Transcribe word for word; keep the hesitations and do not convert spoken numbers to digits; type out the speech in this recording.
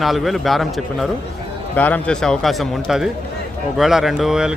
నాలుగు వేలు బేరం చెప్పినారు. బేరం చేసే అవకాశం ఉంటుంది. ఒకవేళ రెండు వేలు.